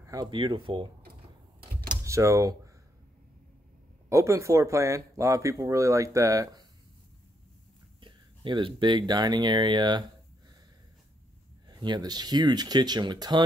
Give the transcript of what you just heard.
How beautiful. So, open floor plan. A lot of people really like that. Look at this big dining area. You have this huge kitchen with tons.